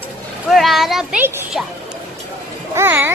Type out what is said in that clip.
We're at a bake shop. And